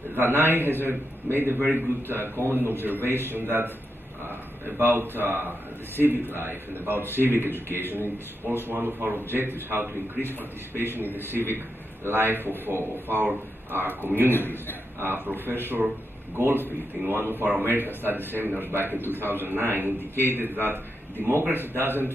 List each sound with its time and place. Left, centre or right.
0.1 s a man's voice: right
11.0 s a man's voice: left
11.3 s a man's voice: right
14.3 s a man's voice: left
15.0 s a man's voice: right